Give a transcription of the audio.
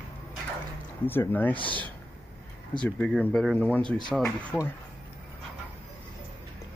These are nice. These are bigger and better than the ones we saw before.